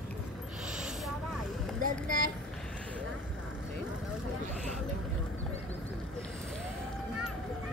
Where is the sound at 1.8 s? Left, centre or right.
Right.